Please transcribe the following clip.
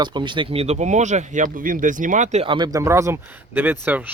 Зараз помічник мені допоможе, він буде знімати, а ми будемо разом дивитися.